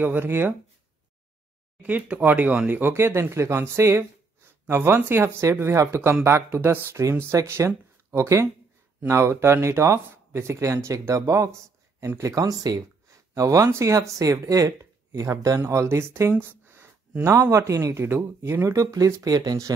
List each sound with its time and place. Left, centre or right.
0.0 s speech: right
1.8 s speech: centre; by 19.7 s right